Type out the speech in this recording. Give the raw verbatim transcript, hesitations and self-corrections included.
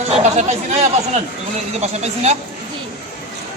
বাসায় পাইছি না, আপা শোনেন, এগুলো এই যে বাসায় পাইছি না। জি।